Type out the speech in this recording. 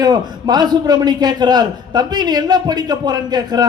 மா சுப்பிரமணி கேட்கிறார், தம்பி நீ என்ன படிக்க போறேன்னு கேட்கிறார்.